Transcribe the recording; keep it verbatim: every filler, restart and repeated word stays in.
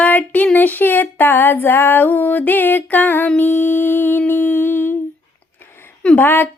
वाटीन शेता जाऊ दे कामिनी. भाक.